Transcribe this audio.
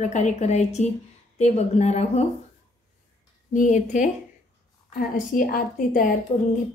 प्रकारे करायची ते बघणार आहोत. मी येथे अशी आरती तयार करून घेतली.